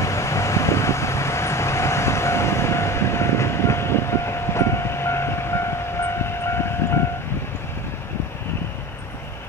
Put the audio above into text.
(no speech)